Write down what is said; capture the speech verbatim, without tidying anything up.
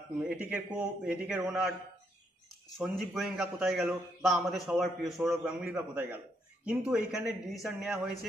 এটিকের কো এটিকের ওনার সঞ্জীব গোয়েঙ্কা কোথায় গেল, বা আমাদের সবার প্রিয় সৌরভ গাঙ্গুলি বা কোথায় গেল? কিন্তু এইখানে ডিসিশন নেওয়া হয়েছে।